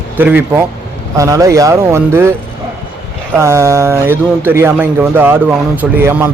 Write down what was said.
தெரிவிப்போம். அதனால் யாரும் வந்து எதுவும் தெரியாமல் இங்கே வந்து ஆடு வாங்கணும்னு சொல்லி ஏமாந்து.